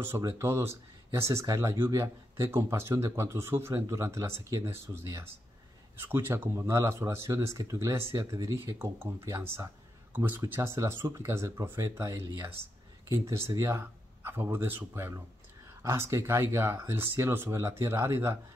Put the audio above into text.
Sobre todos y haces caer la lluvia, ten compasión de cuantos sufren durante la sequía en estos días. Escucha con bondad las oraciones que tu iglesia te dirige con confianza, como escuchaste las súplicas del profeta Elías, que intercedía a favor de su pueblo. Haz que caiga del cielo sobre la tierra árida.